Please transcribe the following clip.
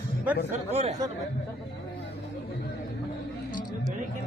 ಬರ್ರಿ ಸರ್.